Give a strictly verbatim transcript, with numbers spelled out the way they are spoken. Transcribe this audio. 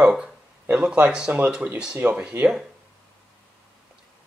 It looked like similar to what you see over here.